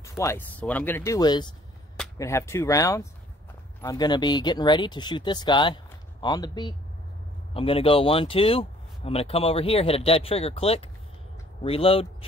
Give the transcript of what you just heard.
twice. So what I'm going to do is, I'm going to have two rounds. I'm going to be getting ready to shoot this guy on the beat. I'm going to go 1, 2. I'm going to come over here, hit a dead trigger, click, reload.